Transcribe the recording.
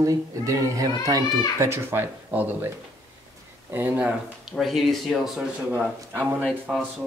It didn't have a time to petrify all the way. And right here you see all sorts of ammonite fossils.